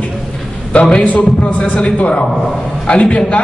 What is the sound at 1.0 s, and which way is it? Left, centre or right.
Speech, left.